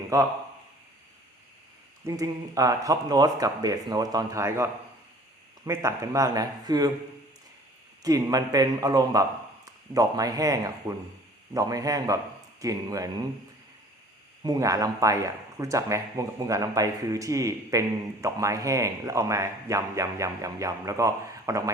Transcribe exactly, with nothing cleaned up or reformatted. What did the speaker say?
ก็ จริงๆอ่า top note กับ base note ตอนท้ายก็ ไม่ต่างกันมากนะ คือ กลิ่นมันเป็นอารมณ์แบบดอกไม้แห้งอ่ะคุณ ดอกไม้แห้งแบบกลิ่นเหมือน มูหงาลำไปอ่ะ รู้จักไหมมูหงาลำไปคือที่เป็นดอกไม้แห้งแล้วเอามายำยำยำยำยำแล้วก็เอาดอกไม้